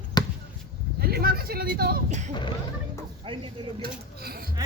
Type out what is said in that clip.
Eh, lima na sila dito. Ay, hindi tulog yun.